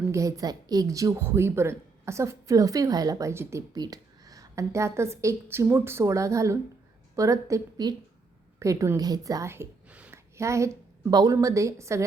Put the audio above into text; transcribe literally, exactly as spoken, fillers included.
घ्यायचा आहे एकजीव होईपर्यंत, असं फ्लफी व्हायला पाहिजे ते पीठ. आणि त्यातच एक चिमूट सोडा घालून परत ते पीठ फेटून घ्यायचं आहे. ह्या आहेत बाऊलमध्ये सगळ्या.